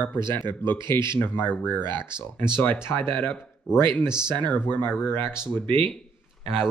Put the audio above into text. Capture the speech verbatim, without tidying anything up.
Represent the location of my rear axle. And so I tied that up right in the center of where my rear axle would be, and I